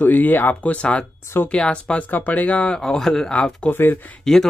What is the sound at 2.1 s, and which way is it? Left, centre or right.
Speech, left.